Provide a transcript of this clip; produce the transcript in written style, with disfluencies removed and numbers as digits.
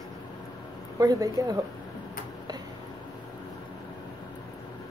Where'd they go?